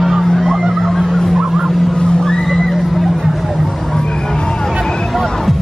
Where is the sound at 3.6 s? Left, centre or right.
Centre.